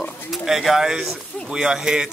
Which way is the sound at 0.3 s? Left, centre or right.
Centre.